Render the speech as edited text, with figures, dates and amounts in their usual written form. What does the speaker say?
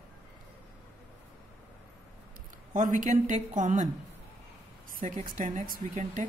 Or we can take common sec x tan x, we can take.